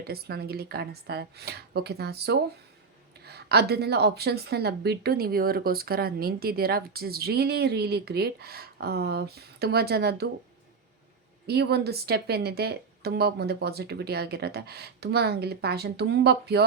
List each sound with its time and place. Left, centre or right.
0.0 s speech: right
11.4 s speech: right